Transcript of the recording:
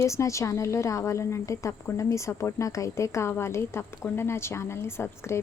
నా ఛానల్లో రావాలని అంటే తప్పకుండా మీ సపోర్ట్ నాకైతే కావాలి. తప్పకుండా నా ఛానల్ని సబ్స్క్రైబ్.